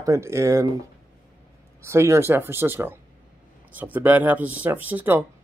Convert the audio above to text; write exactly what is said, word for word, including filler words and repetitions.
Happened in, say you're in San Francisco. Something bad happens in San Francisco.